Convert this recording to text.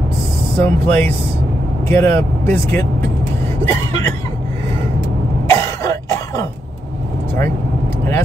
Someplace, get a biscuit. Sorry. And